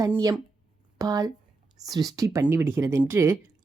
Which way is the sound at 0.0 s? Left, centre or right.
Centre.